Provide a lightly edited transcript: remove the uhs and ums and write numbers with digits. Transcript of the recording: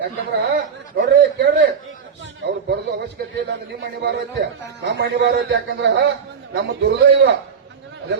ಯಾಕಂದ್ರ ನೋಡ್ರಿ, ಕೇಳ್ರಿ, ಅವ್ರು ಬರೋದು ಅವಶ್ಯಕತೆ ಇಲ್ಲ ಅಂದ್ರೆ ನಿಮ್ಮ ಹಣೆ ಬಾರತ್ತೆ, ನಮ್ಮ ಹಣೆ ಬಾರತ್ತೆ. ಯಾಕಂದ್ರ ನಮ್ಮ ದುರ್ದೈವ. ಅದೆಲ್ಲ.